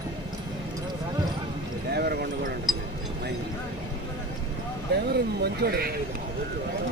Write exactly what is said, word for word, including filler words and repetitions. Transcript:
దేవరకొండ కూడా ఉంటుంది. డ్రైవర్ మంచోడు.